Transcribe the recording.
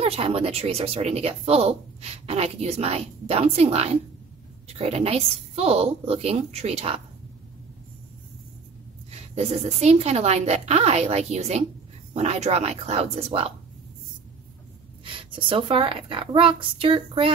Time when the trees are starting to get full, and I could use my bouncing line to create a nice full looking treetop. This is the same kind of line that I like using when I draw my clouds as well. So far I've got rocks, dirt, grass.